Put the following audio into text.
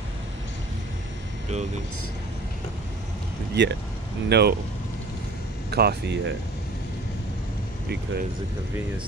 Buildings. Yet no coffee yet because the convenience.